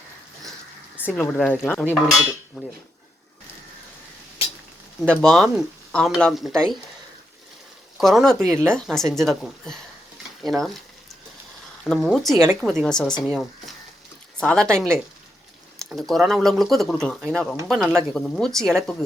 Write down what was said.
சிம்மில் போட்டு வேக வைக்கலாம். அப்படியே மூடி போட்டு முடியலாம். இந்த பாம் ஆம்லா மிட்டாய் கொரோனா பீரியடில் நான் செஞ்சதாக்கும். ஏன்னா அந்த மூச்சு இளைக்கும் பார்த்தீங்களா சில சமயம், சாதா டைம்லே அந்த கொரோனா உள்ளவங்களுக்கும் அதை கொடுக்கலாம். ஏன்னா ரொம்ப நல்லா கேட்கும் இந்த மூச்சு இளைப்புக்கு.